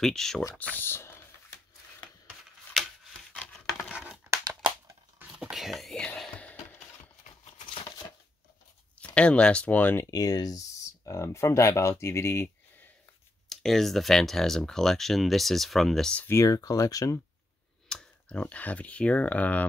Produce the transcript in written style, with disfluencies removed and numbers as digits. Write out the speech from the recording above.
Sweet Shorts. Okay. And last one is from Diabolik DVD, is the Phantasm Collection. This is from the Sphere Collection. I don't have it here.